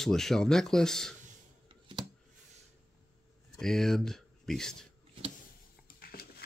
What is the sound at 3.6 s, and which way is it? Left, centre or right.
Speech, centre.